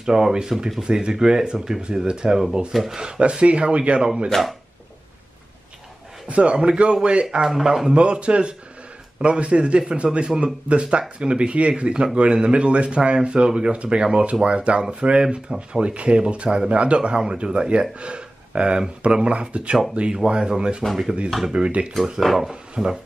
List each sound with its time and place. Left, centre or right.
0.0 s speech: centre
2.7 s speech: centre
3.0 s speech: centre
4.3 s speech: centre
6.2 s speech: right
7.2 s speech: centre
7.9 s speech: right
22.2 s speech: centre
22.5 s speech: centre